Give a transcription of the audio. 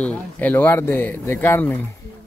El hogar de Carmen.